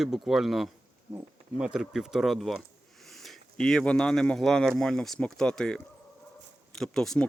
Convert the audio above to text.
Буквально, ну, метр півтора-два. І вона не могла нормально всмоктати, тобто.